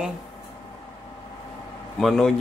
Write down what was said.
Menuju.